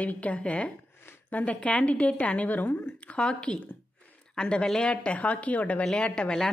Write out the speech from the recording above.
பதவிக்காக வந்த கேண்டிடேட் அனைவரும் ஹாக்கி அந்த விளையாட்டை, ஹாக்கியோட விளையாட்டை.